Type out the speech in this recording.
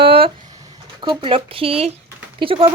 খুব লক্ষ্মী। কিছু করবো।